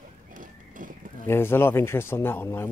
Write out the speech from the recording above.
Yeah, there's a lot of interest on that online.